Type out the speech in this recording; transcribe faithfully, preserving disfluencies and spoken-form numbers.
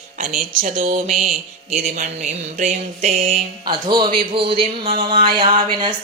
അനിച്ഛതോ may ഗതിമണ്വിം പ്രയുങ്ക്തേ. അധോ വിഭൂതിം മമ മായാവിനസ്.